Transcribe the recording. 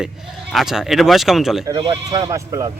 আচ্ছা, এটা বয়স কেমন চলে? এটা বয়স 6 মাস প্লাস।